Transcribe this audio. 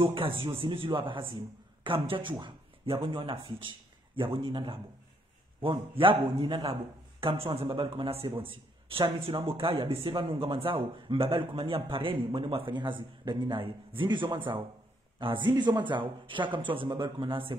Occasion zinu zilo apvaha zinu. Kamdjadjuha, yapvo nyi wanafiki, yapvo nyi na ndrabo. Wono, yapvo nyi na ndrabo. Kamtsuandza mbaba Lukumani ase pvontsi. Sha mi tsi nambo kaya, bese pvanu ngamwandzao, mbaba Lukumani ya mpareni, mwende mwafanye hazi, ndanyi naye. Zindri zo mwandzao. Zindri zo mwandzao, sha kamtsuandza mbaba Lukumani ase